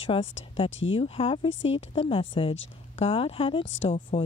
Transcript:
Trust that you have received the message God had in store for.